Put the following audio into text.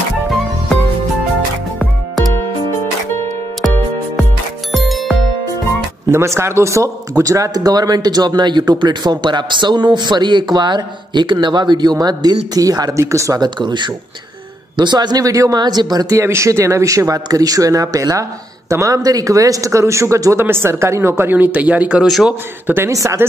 નમસ્કાર દોસ્તો, Gujarat government જોબના YouTube platform પર આપ સૌનું ફરી એકવાર એક નવા વિડીયોમાં દિલથી હાર્દિક સ્વાગત કરું છું. દોસ્તો, આજની વિડીયોમાં જે ભરતી આવી છે તેના વિશે વાત કરીશું. એના પહેલાં તમામને રિક્વેસ્ટ કરું છું કે જો તમે સરકારી નોકરીઓની તૈયારી કરો છો તો તેની સાથે